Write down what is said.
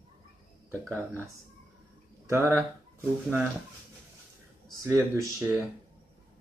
Такая у нас тара крупная. Следующее.